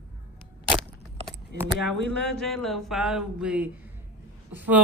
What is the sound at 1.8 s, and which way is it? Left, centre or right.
Speech, centre.